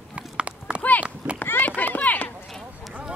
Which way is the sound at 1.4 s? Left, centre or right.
Left.